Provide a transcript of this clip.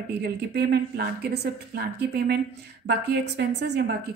Material की payment, plant के receipt, plant की पेमेंट, बाकी एक्सपेंसेस या बाकी।